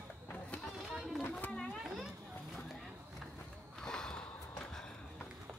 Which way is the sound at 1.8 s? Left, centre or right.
Centre.